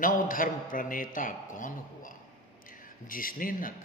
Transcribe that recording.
नव धर्म प्रणेता कौन हुआ, जिसने न।